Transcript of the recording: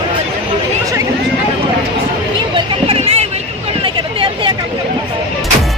কি welcome করে নাই, welcome করে নাই কেন? তেল দিয়া কাম করে।